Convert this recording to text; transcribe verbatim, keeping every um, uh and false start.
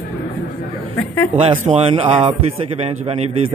Last one. Uh, please take advantage of any of these.